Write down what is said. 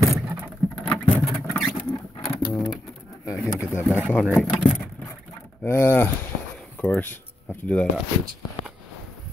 I can't get that back on right. Of course, I have to do that afterwards.